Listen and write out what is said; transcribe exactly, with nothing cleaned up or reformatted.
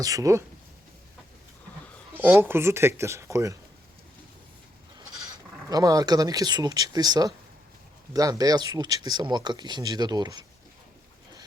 Sulu. O kuzu tektir koyun. Ama arkadan iki suluk çıktıysa, yani beyaz suluk çıktıysa muhakkak ikinciyi de doğurur.